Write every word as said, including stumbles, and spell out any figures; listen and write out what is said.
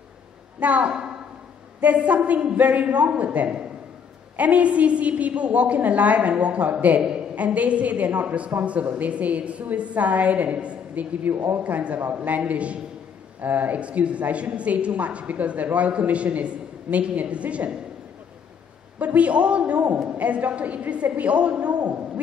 Now, there's something very wrong with them. M A C C people walk in alive and walk out dead, and they say they're not responsible. They say it's suicide, and it's, they give you all kinds of outlandish uh, excuses. I shouldn't say too much because the Royal Commission is making a decision. But we all know, as Doctor Idris said, we all know.